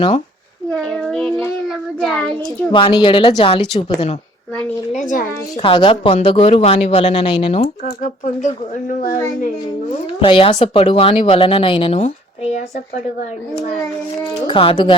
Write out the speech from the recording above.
వాని ఎడల జాలి చూపుదును. కాగా పొందగోరు వాని వలననైనను, ప్రయాసపడువాని వలననైనను కాదు.